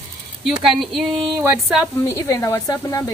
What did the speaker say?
You can WhatsApp me, even the WhatsApp number.